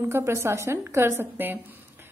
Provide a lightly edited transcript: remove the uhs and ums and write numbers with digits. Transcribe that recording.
उनका प्रशासन कर सकते हैं।